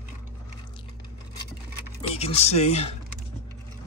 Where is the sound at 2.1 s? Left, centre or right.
Centre.